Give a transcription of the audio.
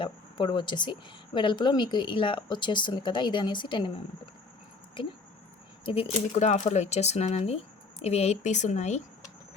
పొడవు వచ్చేసి, వెడల్పులో మీకు ఇలా వచ్చేస్తుంది కదా, ఇది అనేసి 10 mm ఉంటుంది. ఓకేనా? ఇది కూడా ఆఫర్లో ఇచ్చేస్తున్నానండి. ఇవి 8 పీస్ ఉన్నాయి.